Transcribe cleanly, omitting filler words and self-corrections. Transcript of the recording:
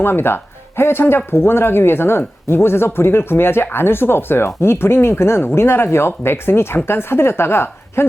합니다. 해외 창작 복원을 하기 위해서는 이곳에서 브릭을 구매하지 않을 수가 없어요. 이 브릭링크는 우리나라 기업 넥슨이 잠깐 사들였다가 현재